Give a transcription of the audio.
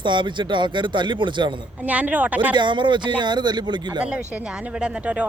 സ്ഥാപിച്ചിട്ട് ആൾക്കാർ തല്ലി പൊളിച്ചാണെന്ന്. ഒരു ഞാനൊരു ഓട്ടക്കാരൻ ക്യാമറ വെച്ച് കഴിഞ്ഞാൽ ആരും തല്ലി പൊളിക്കില്ല. അതല്ല വിഷയം. ഞാനിവിടെ എന്നിട്ട് ഒരു